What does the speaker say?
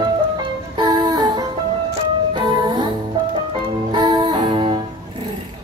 (no speech)